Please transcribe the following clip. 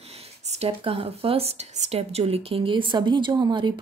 Step का first step जो लिखेंगे, सभी जो हमारे।